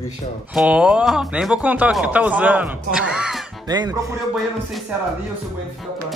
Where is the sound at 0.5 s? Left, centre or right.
Centre.